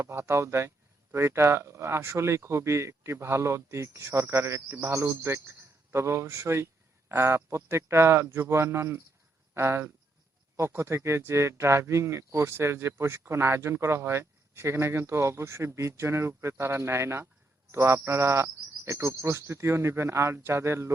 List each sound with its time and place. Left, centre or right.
0.1 s speech: right